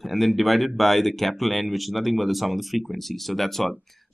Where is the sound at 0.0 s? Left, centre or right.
Centre.